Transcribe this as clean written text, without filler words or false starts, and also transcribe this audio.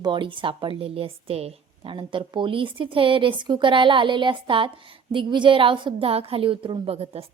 Body सापडलेली असते. त्यानंतर पोलीस तिथे रेस्क्यू करायला आलेले असतात. दिग्विजय रावसुद्धा खाली उतरून बघत असतात.